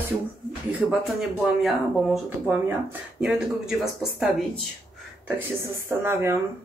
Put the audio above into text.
I chyba to nie byłam ja, bo może to byłam ja. Nie wiem tylko, gdzie was postawić. Tak się zastanawiam.